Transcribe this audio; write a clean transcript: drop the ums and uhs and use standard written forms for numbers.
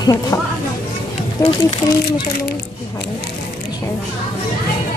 Mga tao. 33, masyadong mahal. Sure.